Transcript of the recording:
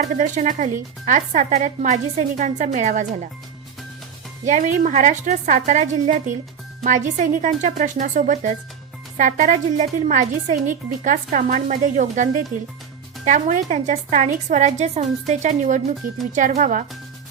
मार्गदर्शनाखाली आज साताऱ्यात माजी सैनिकांचा मेळावा झाला. यावेळी महाराष्ट्र सातारा जिल्ह्यातील माजी सैनिकांच्या प्रश्नासोबतच सातारा जिल्ह्यातील माजी सैनिक विकास कामांमध्ये योगदान देतील, त्यामुळे त्यांच्या स्थानिक स्वराज्य संस्थेच्या निवडणुकीत विचार व्हावा.